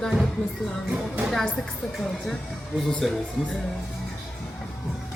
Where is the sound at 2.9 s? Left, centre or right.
Centre.